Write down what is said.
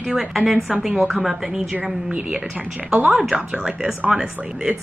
Do it, and then something will come up that needs your immediate attention. A lot of jobs are like this, honestly. It's